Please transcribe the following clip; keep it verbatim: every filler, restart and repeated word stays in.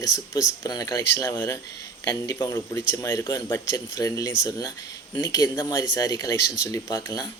Super சூப்பரான கலெக்ஷன்லாம் வரும். கண்டிப்பாக உங்களுக்கு பிடிச்ச மாதிரி இருக்கும். அண்ட் பட்ஜெட் ஃப்ரெண்ட்லின்னு சொல்லலாம். இன்றைக்கி எந்த மாதிரி சாரீ கலெக்ஷன் சொல்லி பார்க்கலாம்.